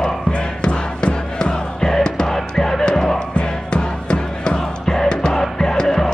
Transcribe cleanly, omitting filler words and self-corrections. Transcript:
原発やめろ。原発やめろ。